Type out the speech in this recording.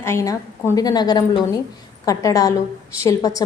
అయిన కుండిన నగరంలోని కట్టడాలు, శిల్ప.